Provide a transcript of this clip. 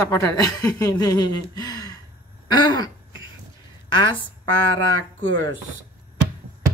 Apa ini? Asparagus.